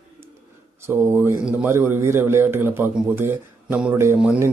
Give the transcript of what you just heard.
So இந்த மாதிரி ஒரு வீர விளையாட்டுகளை பார்க்கும்போது நம்மளுடைய மண்ணின்.